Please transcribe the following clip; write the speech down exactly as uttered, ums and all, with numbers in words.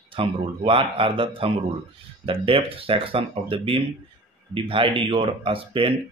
Thumb rule. What are the thumb rule? The depth section of the beam, divide your span.